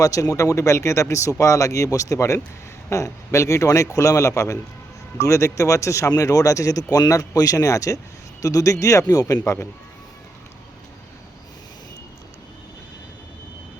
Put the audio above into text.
পাচ্ছেন মোটামুটি ব্যালকনিতে আপনি সোফা লাগিয়ে বসতে পারেন। হ্যাঁ, ব্যালকনিটা অনেক খোলামেলা পাবেন। দূরে দেখতে পাচ্ছেন সামনে রোড আছে, যেহেতু কর্নার পজিশনে আছে, তো দুদিক দিয়ে আপনি ওপেন পাবেন।